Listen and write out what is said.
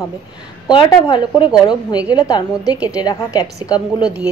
হবে। কড়াটা ভালো করে গরম হয়ে গেলে তার মধ্যে কেটে রাখা ক্যাপসিকামগুলো দিয়ে।